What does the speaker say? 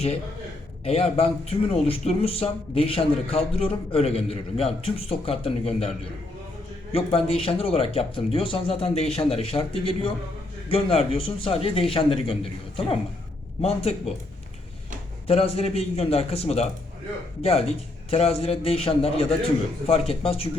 Eğer ben tümünü oluşturmuşsam değişenleri kaldırıyorum, öyle gönderiyorum. Yani tüm stok kartlarını gönder diyorum. Yok ben değişenler olarak yaptım diyorsan zaten değişenler işaretli geliyor. Gönder diyorsun, sadece değişenleri gönderiyor. Tamam mı? Mantık bu. Terazilere bilgi gönder kısmı da geldik. Terazilere değişenler ya da tümü fark etmez çünkü.